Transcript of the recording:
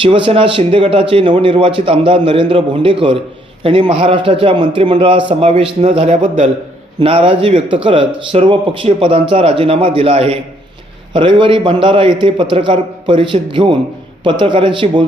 शिवसेना शिंदे गटाचे नवनिर्वाचित आमदार नरेंद्र भोंडेकर यांनी महाराष्ट्राच्या मंत्रिमंडळात समावेश न झाल्याबद्दल नाराजी व्यक्त करत सर्व पक्षीय पदांचा राजीनामा दिला आहे. रविवारी भंडारा येथे पत्रकार परिषद घेऊन पत्रकारांशी बोल.